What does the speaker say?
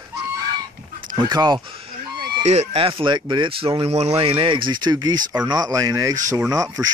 We call it Affleck, but it's the only one laying eggs. These two geese are not laying eggs, so we're not for